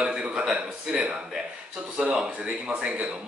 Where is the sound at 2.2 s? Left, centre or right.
Right.